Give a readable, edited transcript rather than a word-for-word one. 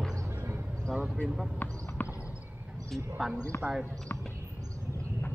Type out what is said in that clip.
เราสปินปั๊บ ปั่นขึ้นไป